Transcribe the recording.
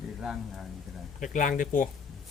เลขล่างนะนี่ก็ได้ เลขล่างได้ปู